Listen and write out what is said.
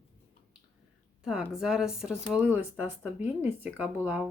Так, зараз розвалилась та стабільність, яка була.